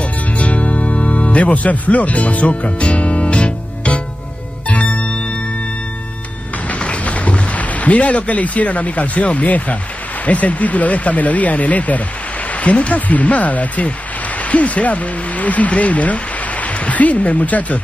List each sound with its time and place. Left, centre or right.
0.0 s music: left
6.7 s speech: left